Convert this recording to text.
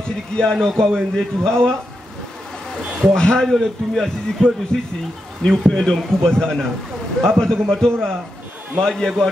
Ushirikiano kwa wenzetu hawa kwa hali waliotumia sisi kwetu sisi ni upendo mkubwa sana. Hapa Sokomatola maji yalikuwa.